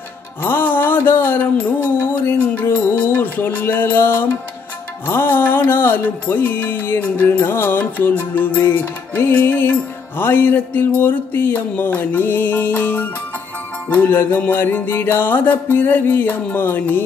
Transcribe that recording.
ஆதாரம் 100 என்று ஊர் சொல்லலாம், ஆனாலும் பொய் என்று நான் சொல்லுவேன். ஆயிரத்தில் ஒருத்தி அம்மா நீ, உலகம் அறிந்திடாத பிறவி அம்மா நீ.